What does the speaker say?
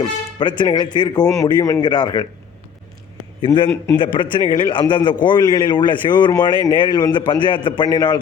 பிரச்சனைகளை தீர்க்கவும் முடியும் என்கிறார்கள். இந்த பிரச்சனைகளில் அந்தந்த கோவில்களில் உள்ள சிவபெருமானே நேரில் வந்து பஞ்சாயத்து பண்ணினால்.